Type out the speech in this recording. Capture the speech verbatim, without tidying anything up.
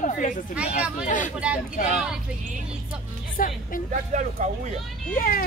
And you have money, we could have given them money for eat something. Something. That's the look away. Yeah.